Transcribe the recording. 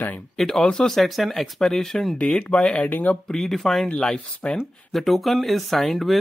time. It also sets an expiration date by adding a predefined lifespan. The token is signed with